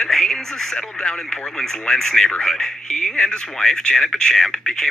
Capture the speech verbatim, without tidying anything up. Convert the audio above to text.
Haynes settled down in Portland's Lents neighborhood. He and his wife, Janet Beauchamp, became